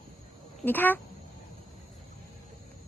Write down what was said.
你看。